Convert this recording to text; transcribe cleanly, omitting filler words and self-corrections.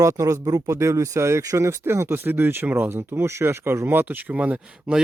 Акуратно розберу, подивлюся, а якщо не встигну, то слідуючим разом. Тому що я ж кажу, маточки в мене.